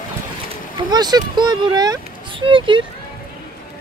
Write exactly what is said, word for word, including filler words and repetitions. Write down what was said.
Poşet koy buraya. Suya gir.